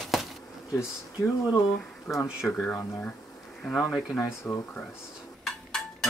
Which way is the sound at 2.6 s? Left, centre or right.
Left.